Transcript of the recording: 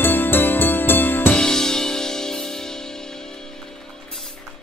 (no speech)